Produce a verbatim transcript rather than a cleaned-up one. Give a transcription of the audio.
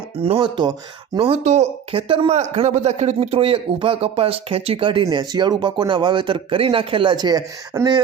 નહોતો નહોતો. ખેતરમાં ઘણા બધા ખેડૂત મિત્રોએ ઊભા કપાસ ખેંચી કાઢીને શિયાળુ પાકોના વાવેતર કરી નાખેલા છે અને.